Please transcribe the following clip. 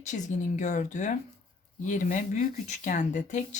Çizginin gördüğü 20. Büyük üçgende tek